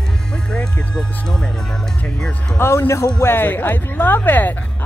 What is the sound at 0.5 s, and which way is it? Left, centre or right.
Speech, centre.